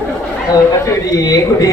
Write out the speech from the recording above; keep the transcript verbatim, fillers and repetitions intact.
เออก็คือดีคุณพี่